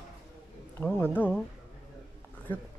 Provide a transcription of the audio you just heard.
Oh, ganda oh. Cute.